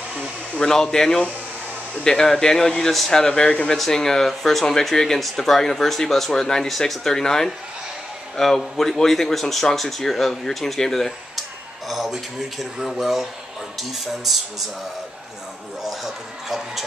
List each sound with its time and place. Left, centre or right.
0.6 s speech: centre
3.7 s speech: centre
15.8 s a sound: centre